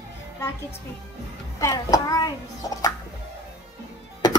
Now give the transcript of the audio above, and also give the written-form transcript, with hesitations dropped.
That gets me better times.